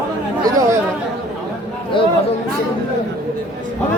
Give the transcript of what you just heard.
এটা হয় না। ভাষা।